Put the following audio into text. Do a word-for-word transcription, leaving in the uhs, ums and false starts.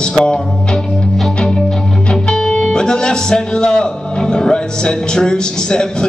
Scar. But the left said love, the right said true. She said, please.